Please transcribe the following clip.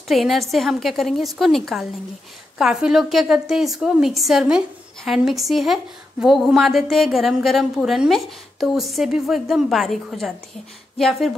Strainer से हम क्या करेंगे, इसको निकाल लेंगे। काफ़ी लोग क्या करते हैं, इसको मिक्सर में, हैंड मिक्सी है वो घुमा देते हैं गरम गरम पूरन में, तो उससे भी वो एकदम बारीक हो जाती है। या फिर।